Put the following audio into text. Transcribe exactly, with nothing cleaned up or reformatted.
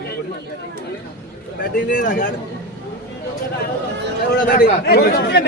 Batting নিয়ে রাখ। Batting.